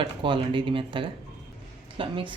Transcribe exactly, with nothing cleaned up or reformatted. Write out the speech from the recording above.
పట్టుకోవాలండి ఇది మెత్తగా. ఇట్లా మిక్సీ.